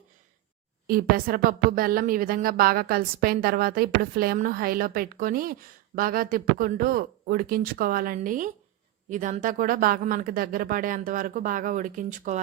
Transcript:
ఈ పెసరపప్పు బెల్లం ఈ విధంగా బాగా కలిసిపోయిన తర్వాత ఇప్పుడు ఫ్లేమ్ను హైలో పెట్టుకొని బాగా తిప్పుకుంటూ ఉడికించుకోవాలండి. ఇదంతా కూడా బాగా మనకి దగ్గర పడేంత వరకు బాగా ఉడికించుకోవాలి.